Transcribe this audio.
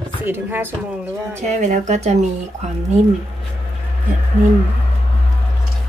4-5 ชั่วโมงหรือว่า แช่ไว้แล้วก็จะมีความนิ่ม เนี่ยนิ่ม